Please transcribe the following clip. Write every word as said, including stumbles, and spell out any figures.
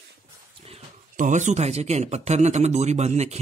તો હવે શું થાય છે કે પથ્થરને તમે દોરી બાંધીને.